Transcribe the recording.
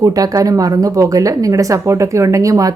കൂട്ടാക്കാനും മറന്നു പോകല്. നിങ്ങളുടെ സപ്പോർട്ടൊക്കെ ഉണ്ടെങ്കിൽ മാത്രം.